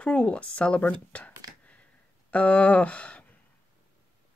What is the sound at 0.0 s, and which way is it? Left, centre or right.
Speech, centre.